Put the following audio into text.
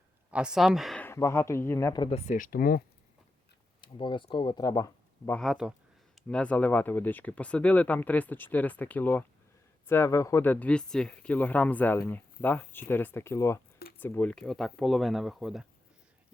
А сам багато її не продасиш. Тому обов'язково треба багато не заливати водичкою. Посадили там 300-400 кіло. Це виходить 200 кг зелені, да? 400 кг цибульки. Отак, половина виходить.